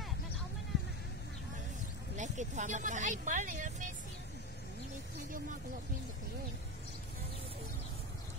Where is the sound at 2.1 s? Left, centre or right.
Right.